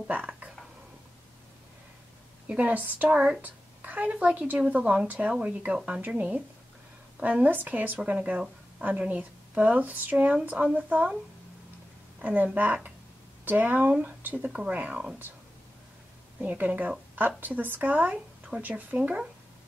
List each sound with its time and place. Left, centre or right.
0.1 s speech: centre
2.4 s a woman's voice: centre
12.2 s a woman's voice: centre
16.3 s a woman's voice: right